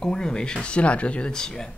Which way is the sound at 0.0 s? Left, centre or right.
Centre.